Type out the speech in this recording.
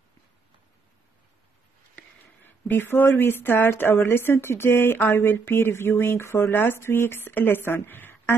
Before we start our lesson today, I will be reviewing for last week's lesson.